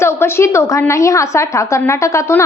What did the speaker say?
चौकशीत दोघांनाही हा साठा कर्नाटकातून.